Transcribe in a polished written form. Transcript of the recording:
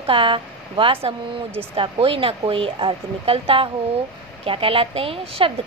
का वह समूह जिसका कोई ना कोई अर्थ निकलता हो, क्या कहलाते हैं? शब्द।